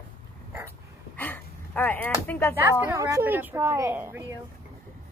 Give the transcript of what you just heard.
Alright, and I think that's all. Gonna wrap it up for today's video.